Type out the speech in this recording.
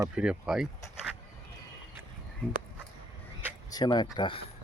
ফিরে পাই। চেনা একটা।